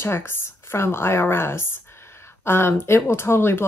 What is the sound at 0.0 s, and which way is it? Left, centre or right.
Speech, left.